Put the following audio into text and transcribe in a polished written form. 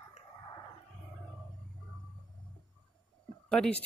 Buddy's